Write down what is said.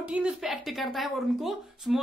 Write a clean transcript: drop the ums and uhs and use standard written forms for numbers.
Proteins पे act करता है और उनको स्मॉल।